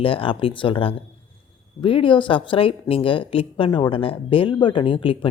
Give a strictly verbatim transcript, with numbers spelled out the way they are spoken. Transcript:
இல்லை அப்படின்னு சொல்கிறாங்க. வீடியோ சப்ஸ்கிரைப் நீங்கள் கிளிக் பண்ண உடனே பெல் பட்டனையும் கிளிக் பண்ணி.